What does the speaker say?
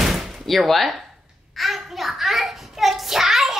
You're what? I'm your child.